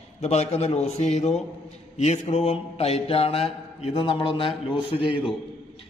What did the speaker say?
ഇത് പതുക്കെ ഒന്ന് ലൂസ് ചെയ്തു. ഈ സ്ക്രൂവും ടൈറ്റാണ്. ഇത് നമ്മളൊന്ന് ലൂസ് ചെയ്തു.